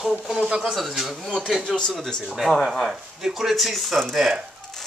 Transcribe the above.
この高さですよ。もう天井すぐですよね。はいはい。でこれついてたんで。